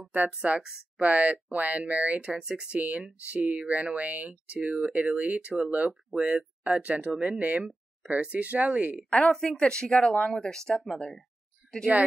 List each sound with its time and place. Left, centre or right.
0.0 s speech: right
2.3 s speech: centre
2.8 s speech: right
6.1 s speech: centre
9.3 s speech: centre